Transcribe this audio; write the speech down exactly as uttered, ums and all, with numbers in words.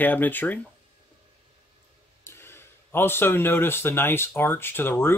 Cabinetry. Also notice the nice arch to the roof.